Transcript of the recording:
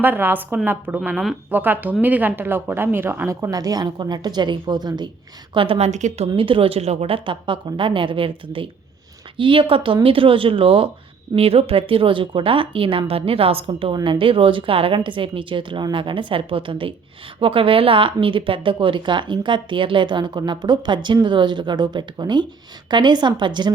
రాసుకున్నప్పుడు మనం ఒక 9 గంటల్లో కూడా మీరు అనుకున్నది అనుకున్నట్టు జరిగిపోతుంది. కొంతమందికి 9 రోజుల్లో కూడా తప్పకుండా నెరవేరుతుంది. ఈ యొక్క 9 రోజుల్లో మీరు ప్రతిరోజు కూడా ఈ నంబర్ని రాసుకుంటూ ఉండండి. రోజుకు అరగంట సేపు మీ చేతిలో ఉన్నా కానీ సరిపోతుంది. ఒకవేళ మీది పెద్ద కోరిక ఇంకా తీరలేదు అనుకున్నప్పుడు 18 రోజులు గడువు పెట్టుకొని కనీసం 18.